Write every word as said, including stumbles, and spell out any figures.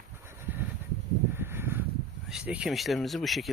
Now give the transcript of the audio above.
İşte ekim işlemimizi bu şekilde.